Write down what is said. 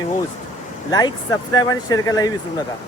Host. Like, subscribe आणि share करायलाही विसरू नका.